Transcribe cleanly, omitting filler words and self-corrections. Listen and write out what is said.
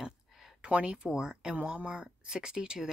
24, and Walmart 62.